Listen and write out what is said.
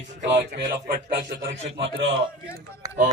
खेळायला फटका, क्षेत्ररक्षक मात्र.